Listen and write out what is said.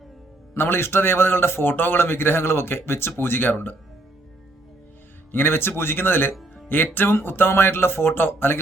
നമ്മൾ ഇഷ്ടദേവതകളുടെ ഫോട്ടോകളും വിഗ്രഹങ്ങളും ഒക്കെ വെച്ച് പൂജിക്കാറുണ്ട്. ഇങ്ങനെ വെച്ച് പൂജിക്കുന്നതിൽ ഏറ്റവും ഉത്തമമായിട്ടുള്ള ഫോട്ടോ അല്ലെങ്കിൽ